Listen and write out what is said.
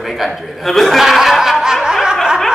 没感觉的。不是。